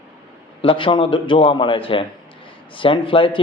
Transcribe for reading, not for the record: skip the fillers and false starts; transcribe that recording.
લક્ષણો જોવા મળે છે. સેન્ડફ્લાયથી.